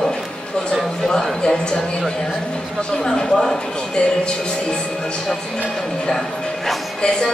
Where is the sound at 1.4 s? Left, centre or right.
Left.